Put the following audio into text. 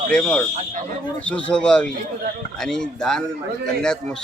प्रेमळ, सुस्वभावी आणि दान करण्यात.